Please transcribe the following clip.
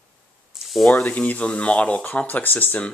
Or they can even model complex system